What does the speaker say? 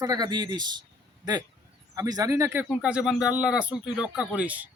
টাকা দিয়ে দিস, দে। আমি জানি না কে কোন কাজে বানবে, আল্লাহ রাসুল তুই রক্ষা করিস।